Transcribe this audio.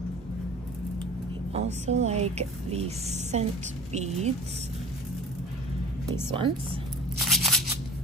We also like the scent beads, these ones.